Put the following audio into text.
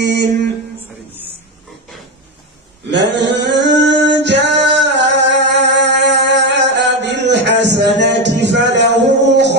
من جاء بالحسنة فله.